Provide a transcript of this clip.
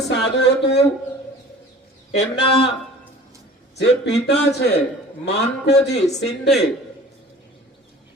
સાદું હતું. એમના જે પિતા છે માનકોજી શિંદે.